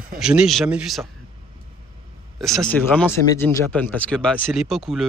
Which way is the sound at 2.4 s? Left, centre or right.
Centre.